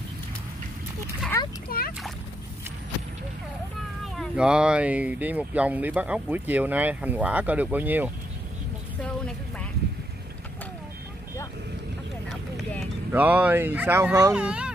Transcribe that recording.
Rồi đi một vòng đi bắt ốc buổi chiều nay, thành quả coi được bao nhiêu? Một xu này các bạn. Ốc này là ốc vàng. Rồi sau hơn.